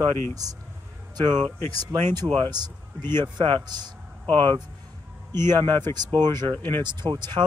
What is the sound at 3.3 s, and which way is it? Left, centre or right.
Speech, right.